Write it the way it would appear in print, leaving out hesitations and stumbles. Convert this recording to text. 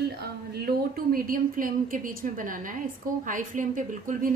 Low to medium flame के बीच में बनाना है इसको, हाई फ्लेम पे बिल्कुल भी।